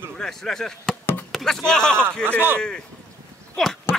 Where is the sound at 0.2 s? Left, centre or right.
Centre.